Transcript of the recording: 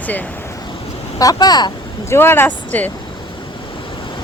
পাপা, জোয়ার আসছে।